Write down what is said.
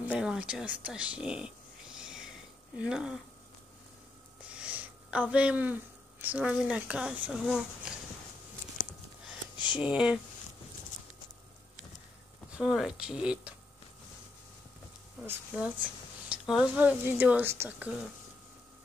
Avem aceasta și na. Avem, sunt la mine acasă acum și sunt răcit. Mă scuzați. Am să fac video ăsta că.